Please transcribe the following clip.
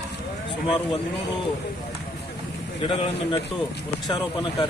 ಸುಮಾರು 100 ಗಿಡಗಳನ್ನು ನೆಟ್ಟು ವೃಕ್ಷಾರೋಪಣ ಕಾರ್ಯ.